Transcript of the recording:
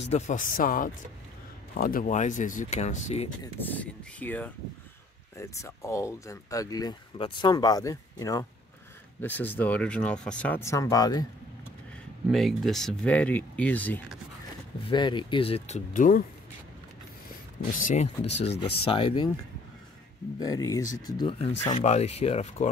The facade. Otherwise, as you can see, it's in here. It's old and ugly, but somebody, you know, this is the original facade. Somebody make this very easy, very easy to do. You see, this is the siding, very easy to do. And somebody here, of course.